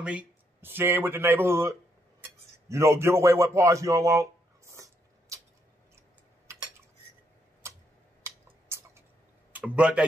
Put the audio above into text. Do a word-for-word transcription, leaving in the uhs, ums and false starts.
Meat, share it with the neighborhood. You know, give away what parts you don't want. But they